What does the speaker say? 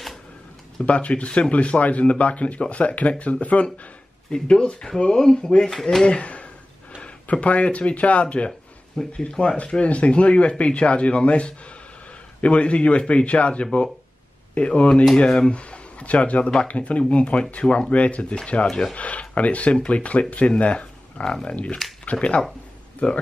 The battery just simply slides in the back and it's got a set of connectors at the front. It does come with a proprietary charger, which is quite a strange thing. There's no USB charging on this. Well, it's a USB charger, but it only charges at the back, and it's only 1.2 amp rated, this charger, and it simply clips in there and then you just clip it out. So